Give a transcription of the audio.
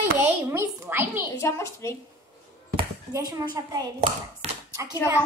Ganhei um slime. Eu já mostrei. Deixa eu mostrar pra eles mais. Aqui. Jogar.